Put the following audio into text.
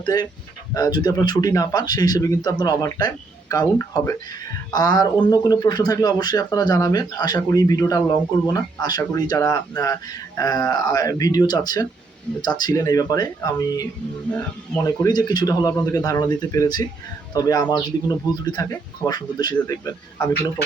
যদি আপনার ছুটি না পান, সেই হিসেবে কিন্তু আপনার ওভারটাইম কাউন্ট হবে। আর অন্য কোনো প্রশ্ন থাকলে অবশ্যই আপনারা জানাবেন। আশা করি ভিডিওটা লং করব না। আশা করি যারা ভিডিও চাচ্ছিলেন এই ব্যাপারে, আমি মনে করি যে কিছুটা হলেও আপনাদেরকে ধারণা দিতে পেরেছি। তবে আমার যদি কোনো ভুল ত্রুটি থাকে ক্ষমা সুন্দর দৃষ্টিতে দেখবেন। আমি কোনো